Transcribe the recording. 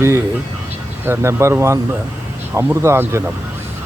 ఇది నెంబర్ 1 అమృతాంజనం.